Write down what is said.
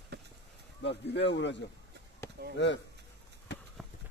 Bak direğe vuracağım. Evet.